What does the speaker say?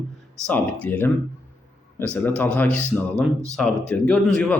Sabitleyelim. Mesela Talha kişisini alalım. Sabitleyelim. Gördüğünüz gibi bak.